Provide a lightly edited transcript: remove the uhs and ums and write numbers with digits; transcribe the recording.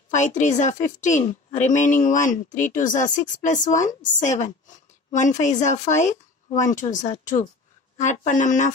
5 3s are 15, remaining 1, 3 2s are 6 plus 1, 7. 1 5s are 5, 1 2s are 2. Add பண்ணோம்னா.